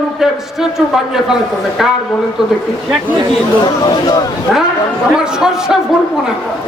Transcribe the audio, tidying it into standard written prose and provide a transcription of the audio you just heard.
লোকের স্ট্যাচু ভাঙিয়ে ফেলাইতেছে। কার বলেন তো দেখি? হ্যাঁ, আমার সরষে ফুল মনে।